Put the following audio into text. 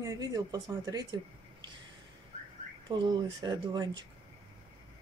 Видел, посмотрите. Полулысый одуванчик.